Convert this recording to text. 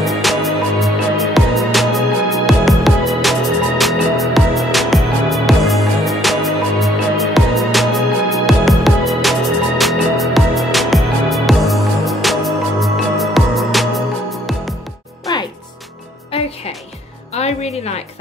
Right, okay, I really like